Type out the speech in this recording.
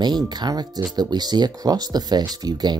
Main characters that we see across the first few games.